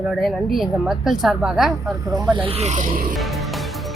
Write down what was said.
என்னுடைய நன்றி. எங்கள் மக்கள் சார்பாக அவருக்கு ரொம்ப நன்றியை தெரிவிக்கிறேன்.